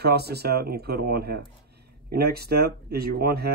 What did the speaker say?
Cross this out and you put a 1/2. Your next step is your 1/2.